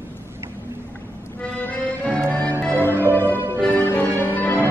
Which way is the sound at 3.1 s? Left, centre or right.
Left.